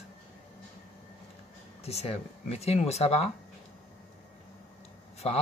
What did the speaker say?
تساوي 207 في.